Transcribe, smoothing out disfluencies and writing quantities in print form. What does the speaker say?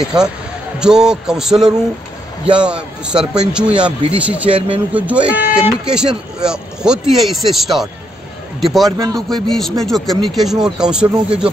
देखा जो काउंसलरों या सरपंचों या बीडीसी चेयरमैनों को जो एक कम्युनिकेशन होती है, इससे स्टार्ट डिपार्टमेंटों के बीच में जो कम्युनिकेशन और काउंसलरों के जो।